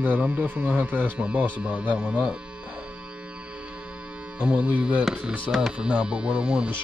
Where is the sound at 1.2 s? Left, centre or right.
Right.